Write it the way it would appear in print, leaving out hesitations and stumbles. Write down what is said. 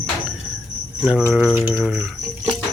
Ng.